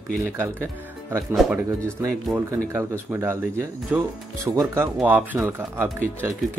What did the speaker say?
पील निकाल के रखना पड़ेगा। जितना एक बाउल का निकाल के उसमें डाल दीजिए। जो शुगर का वो ऑप्शनल का आपकी इच्छा, क्योंकि।